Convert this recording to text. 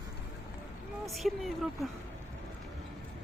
Ну, Східна Європа.